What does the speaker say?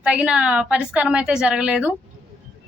తగిన పరిష్కారం అయితే జరగలేదు.